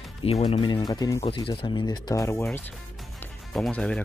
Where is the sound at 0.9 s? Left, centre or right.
Left.